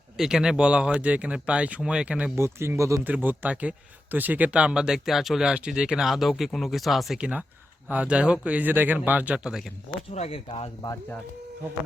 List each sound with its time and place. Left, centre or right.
0.2 s speech: centre
2.3 s speech: right
3.0 s speech: right; by 7.2 s centre
7.2 s speech: centre